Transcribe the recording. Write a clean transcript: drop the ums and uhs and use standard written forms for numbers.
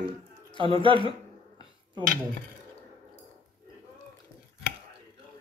A me piace, troppo buono.